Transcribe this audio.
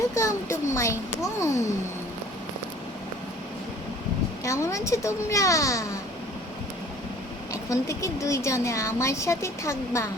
Welcome to my home. কেমন আছো তোমরা? এখন থেকে দুইজনে আমার সাথে থাকবা।